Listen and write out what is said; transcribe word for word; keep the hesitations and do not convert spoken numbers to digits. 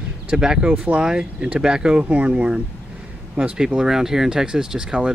Tobacco fly and tobacco hornworm. Most people around here in Texas just call it